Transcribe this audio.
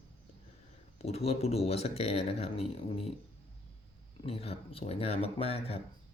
ปู่ทวดปู่ดู่วัดสแกนะครับ นี่องค์นี้ นี่ครับ สวยงามมากๆครับ